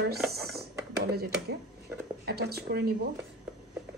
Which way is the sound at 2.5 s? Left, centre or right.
Right.